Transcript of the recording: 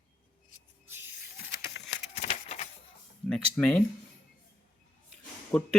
Next main. కొట్టి.